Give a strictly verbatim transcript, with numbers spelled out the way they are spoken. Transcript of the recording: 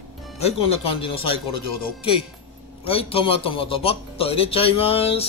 はい、こんな感じのサイコロ状で OK。はい、トマトもドバッと入れちゃいます。